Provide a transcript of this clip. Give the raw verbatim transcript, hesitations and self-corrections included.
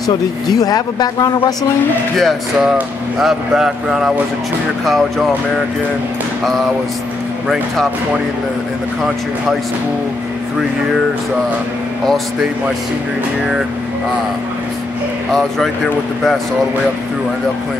So do, do you have a background in wrestling? Yes, uh, I have a background. I was a junior college All-American. Uh, I was ranked top twenty in the, in the country in high school, three years, uh, All-State my senior year. Uh, I was right there with the best all the way up through. I ended up playing